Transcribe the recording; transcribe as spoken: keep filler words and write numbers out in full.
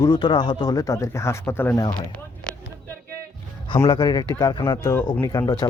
গুরুতর আহত হলে তাদেরকে হাসপাতালে নেওয়া হয়। হামলাকারীর একটি কারখানাতেও অগ্নিকাণ্ড চালায়।